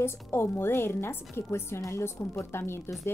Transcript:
O modernas que cuestionan los comportamientos de